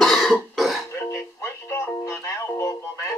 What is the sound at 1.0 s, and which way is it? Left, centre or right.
Music, left.